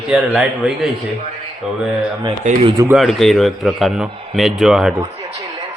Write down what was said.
અત્યારે લાઇટ વહી ગઈ છે, તો હવે અમે કર્યું જુગાડ કર્યો એક પ્રકારનો મેચ જોવા હાટું.